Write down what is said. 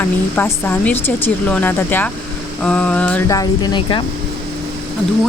आणि 5-6 मिरच्या चिरलो आणि आता त्या डाळीला नाही का धुवून.